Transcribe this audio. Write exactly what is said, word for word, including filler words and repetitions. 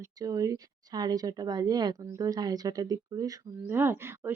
হচ্ছে ওই সাড়ে ছটা বাজে, এখন তো সাড়ে ছটার দিক করেই সন্ধে হয়। ওই।